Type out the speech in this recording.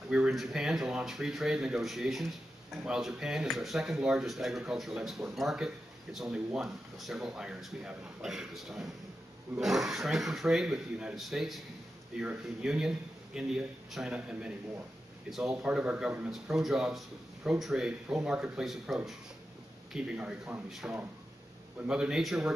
We were in Japan to launch free trade negotiations. While Japan is our second largest agricultural export market, it's only one of several irons we have in the fire at this time. We will work to strengthen trade with the United States, the European Union, India, China, and many more. It's all part of our government's pro-jobs, pro-trade, pro-marketplace approach, keeping our economy strong. When Mother Nature works